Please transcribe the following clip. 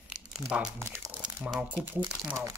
Бавничко. Малко по малко.